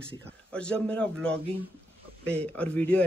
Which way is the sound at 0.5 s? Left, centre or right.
Centre.